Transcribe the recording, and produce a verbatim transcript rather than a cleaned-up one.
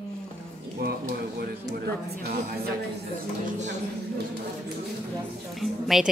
What what what is what is uh, I like is May.